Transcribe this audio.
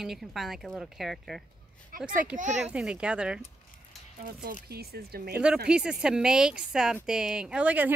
And you can find like a little character. Looks like you put everything together. Oh, it's little pieces to make Little pieces to make something. Oh, look at here.